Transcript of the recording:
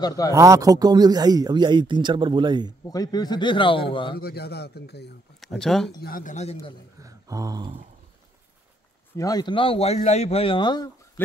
हाँ, खो खो अभी आई, अभी आई, 3-4 बार बोला ये। वो कहीं पेड़ से देख रहा होगा। का ज्यादा आतंक है यहाँ पर। अच्छा, यहाँ घना जंगल है। हाँ, यहाँ इतना वाइल्ड लाइफ है यहाँ।